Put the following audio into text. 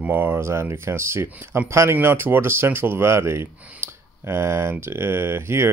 Mars, and you can see I'm panning now toward the Central Valley, and here.